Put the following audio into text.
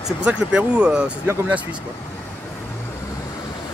C'est pour ça que le Pérou, c'est bien comme la Suisse, quoi.